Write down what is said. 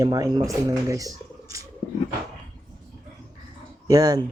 Yamaha NMAX, tingnan nyo guys. Yan.